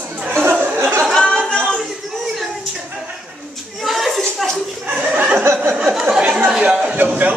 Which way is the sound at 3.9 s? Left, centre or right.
Centre.